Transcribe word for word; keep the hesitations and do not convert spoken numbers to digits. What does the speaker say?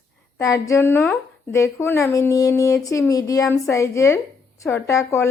তার জন্য দেখুন, আমি নিয়ে নিয়েছি মিডিয়াম সাইজের ছটা কলা।